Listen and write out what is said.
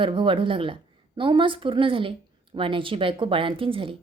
गर्भ वाढू लागला. 9 मास पूर्ण झाले. वाण्याची बायको बाळंतीण झाली.